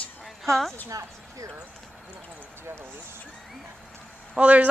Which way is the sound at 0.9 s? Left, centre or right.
Right.